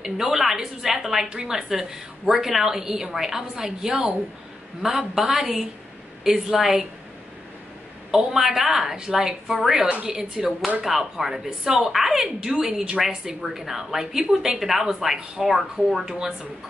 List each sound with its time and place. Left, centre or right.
0.0 s a woman's voice: centre
6.2 s a woman's voice: centre
8.3 s a woman's voice: centre
14.6 s speech: centre